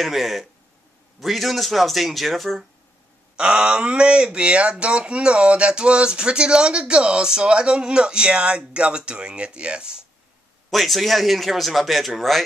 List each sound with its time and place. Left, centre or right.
0.0 s a man's voice: centre
3.3 s speech: centre
10.7 s a man's voice: centre